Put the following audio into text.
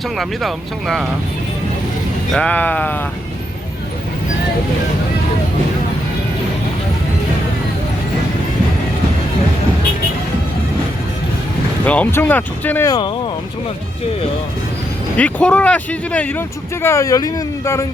엄청납니다. 엄청나. 야. 엄청난 축제네요. 엄청난 축제예요. 이 코로나 시즌에 이런 축제가 열리는다는.